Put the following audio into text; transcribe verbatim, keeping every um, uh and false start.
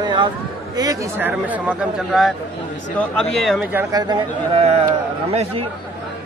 आज एक ही शहर में समागम चल रहा है। तो अब ये हमें जानकारी देंगे रमेश जी।